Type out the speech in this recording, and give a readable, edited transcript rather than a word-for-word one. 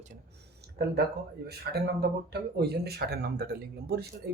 না। তাহলে দেখো, এবার 60-এর নামটা পড়তে হবে, ওই জন্য 60-এর নামটাটা লিখলাম, পরিষ্কার। এই।